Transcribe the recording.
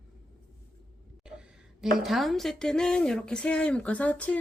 네, 다음 세트는 이렇게 세 아이 묶어서